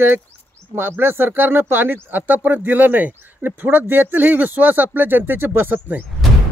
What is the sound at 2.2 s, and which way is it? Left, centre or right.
Speech, right.